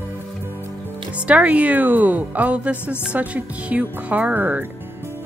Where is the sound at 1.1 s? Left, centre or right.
Centre.